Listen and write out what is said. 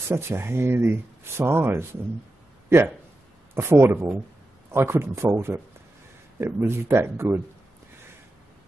Such a handy size and, yeah, affordable. I couldn't fault it. It was that good.